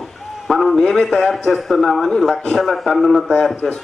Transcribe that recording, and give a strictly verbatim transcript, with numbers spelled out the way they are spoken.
మనం మేమే తయారు చేస్తున్నామని లక్షల టన్నులు తయారు చేస్తున్నాం.